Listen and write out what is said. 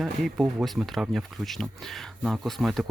І по 8 травня включно. На косметику.